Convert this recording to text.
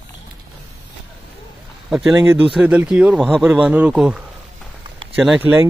अब चलेंगे दूसरे दल की ओर, वहां पर वानरों को चना खिलाएंगे।